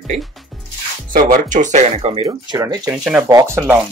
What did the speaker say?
So work చూస్తే కనుక మీరు చూడండి, చిన్న చిన్న బాక్సుల్లా.